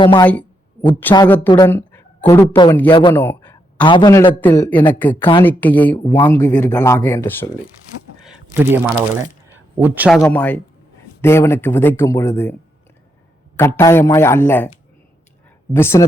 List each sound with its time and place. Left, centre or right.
0.0 s speech: left
0.9 s speech: centre
2.9 s speech: left
3.2 s a sound: centre
3.8 s speech: centre
6.0 s speech: left
6.2 s speech: centre
8.2 s a man's voice: centre
13.6 s speech: centre
15.7 s speech: centre